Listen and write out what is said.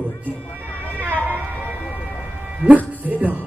จริง นึกเสียดาย